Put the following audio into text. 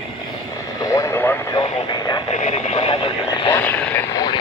The warning alarm tone will be activated for hazardous watches and warning.